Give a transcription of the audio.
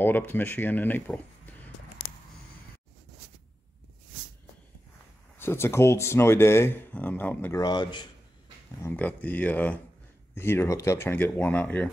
Haul it up to Michigan in April. So it's a cold, snowy day. I'm out in the garage. I've got the heater hooked up, trying to get it warm out here.